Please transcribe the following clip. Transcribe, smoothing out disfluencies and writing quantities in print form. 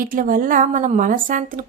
వీటి వల్ల మన మనశ్శాంతిని.